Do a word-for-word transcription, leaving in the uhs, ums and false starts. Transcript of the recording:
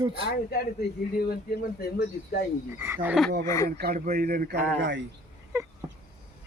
आम्ही काढतोय शिडी, ते म्हणतोय मधीच काय. काढ मोबाईल आणि काढ बैल आणि काढ गाई.